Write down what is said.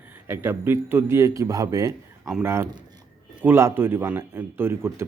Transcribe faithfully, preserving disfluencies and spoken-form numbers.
একটা বৃত্ত দিয়ে কিভাবে আমরা কোলা তৈরি বানা তৈরি করতে।